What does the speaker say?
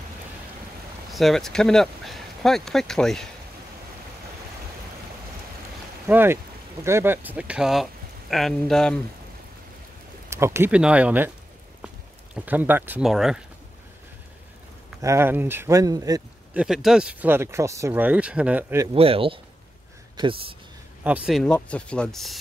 So it's coming up quite quickly. Right, we'll go back to the car and I'll keep an eye on it. I'll come back tomorrow. And if it does flood across the road, and it will, because I've seen lots of floods.